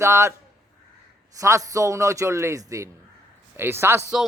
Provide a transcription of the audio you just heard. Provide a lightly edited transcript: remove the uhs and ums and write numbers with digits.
তার 739 দিন। এই 700।